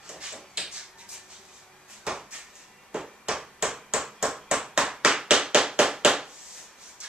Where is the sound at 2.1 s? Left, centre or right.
Right.